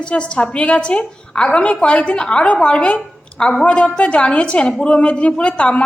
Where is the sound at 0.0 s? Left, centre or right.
Left.